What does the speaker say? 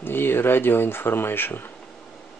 И Radio Information.